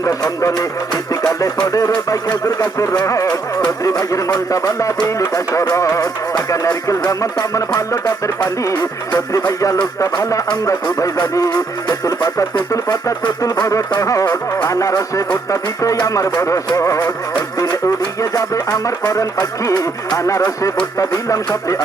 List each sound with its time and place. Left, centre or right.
0.0 s music: left
1.6 s music: left
3.2 s music: left
16.3 s music: left